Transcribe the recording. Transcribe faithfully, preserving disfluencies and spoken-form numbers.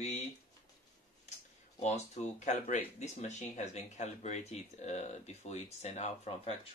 We want to calibrate. This machine has been calibrated uh, before it's sent out from factory.